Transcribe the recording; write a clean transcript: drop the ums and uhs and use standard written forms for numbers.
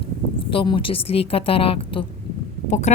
в тому числі й катаракту.